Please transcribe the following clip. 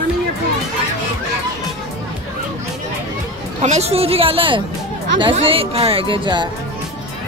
How much food you got left? That's it? All right, good job.